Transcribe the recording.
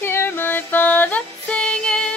Hear my father singing.